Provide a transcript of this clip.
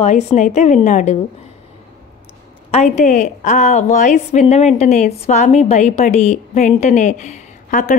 వాయిస్ని అయితే విన్నాడు. అయితే ఆ వాయిస్ విన్న వెంటనే స్వామి భయపడి వెంటనే అక్కడ